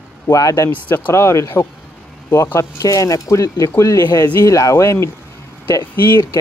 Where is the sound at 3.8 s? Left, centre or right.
Left.